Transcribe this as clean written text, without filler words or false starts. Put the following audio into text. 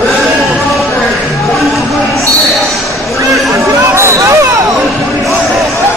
126.